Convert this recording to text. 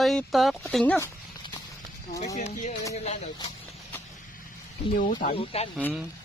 Ay, ta, kuting niya. Kasi yung lanod. Liutan. Liutan.